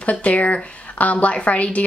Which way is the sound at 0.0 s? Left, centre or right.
Left.